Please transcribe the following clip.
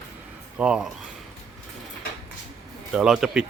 ก็ เดี๋ยวเราจะปิด